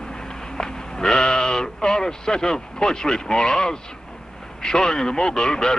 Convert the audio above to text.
There are a set of portrait murals showing the Mughal.